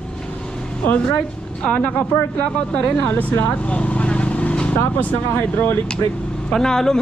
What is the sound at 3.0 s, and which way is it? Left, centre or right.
Speech, left.